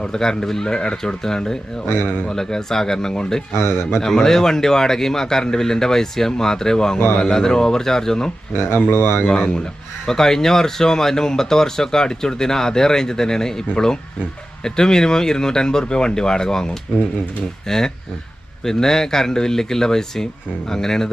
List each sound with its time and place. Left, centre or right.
0.0 s speech: centre
1.9 s speech: left
2.3 s speech: centre
8.5 s speech: left
10.1 s speech: centre